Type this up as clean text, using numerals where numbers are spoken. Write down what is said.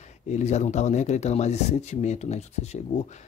Ele já não estava nem acreditando mais em sentimento, né? Você chegou.